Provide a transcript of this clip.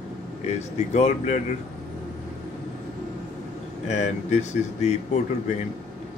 Is the gallbladder, and this is the portal vein.